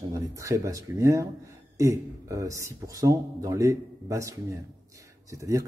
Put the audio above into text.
Dans les très basses lumières et 6% dans les basses lumières. C'est-à-dire